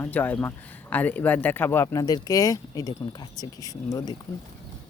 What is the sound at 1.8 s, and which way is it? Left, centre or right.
Speech, left.